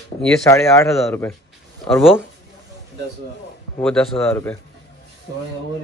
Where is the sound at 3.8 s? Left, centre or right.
Centre.